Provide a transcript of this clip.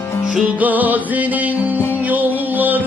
Şu gazinin yolları.